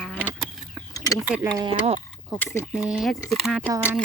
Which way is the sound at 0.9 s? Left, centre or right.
Centre.